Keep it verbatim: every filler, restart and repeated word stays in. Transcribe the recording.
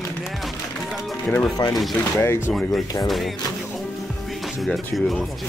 Can never find these big bags when we go to Canada. So we got two of them.